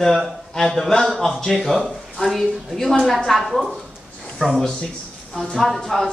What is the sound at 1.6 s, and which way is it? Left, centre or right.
Speech, centre.